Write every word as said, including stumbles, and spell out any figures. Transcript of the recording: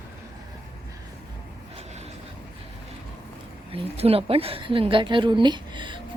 आणि इथून आपण रंगाटा रोडने.